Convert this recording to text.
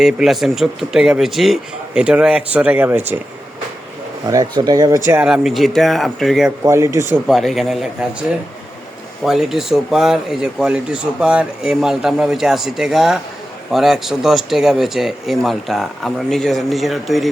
A+M 70 টাকা বেচি, এটারও 100 টাকা বেচে, আর 100 টাকা বেচে। আর আমি যেটা আপনার কোয়ালিটি সুপার, এখানে লেখা আছে কোয়ালিটি সুপার, এই যে কোয়ালিটি সুপার, এই মালটা আমরা বেচি 80 টাকা, ওরা 110 টাকা বেচে। এই মালটা আমরা নিজেরা তৈরি।